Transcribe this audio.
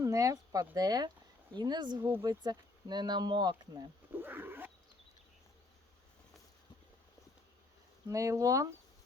Не впаде і не згубиться, не намокне. Нейлон.